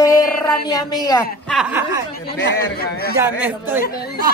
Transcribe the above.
Perra, mi amiga. Verga, ya me estoy.